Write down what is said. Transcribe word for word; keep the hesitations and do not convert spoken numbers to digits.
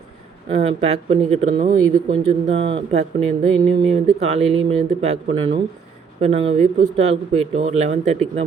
Back பண்ணிக்கிட்டு இருந்தோம். இது கொஞ்சம் தான் பேக் பண்ணியிருந்தோம். இன்னுமே வந்து காலையிலையுமே வந்து பேக் பண்ணணும். இப்போ நாங்கள் வேப்பூர் ஸ்டாலுக்கு போயிட்டோம். ஒரு லெவன் தேர்ட்டிக்கு தான்.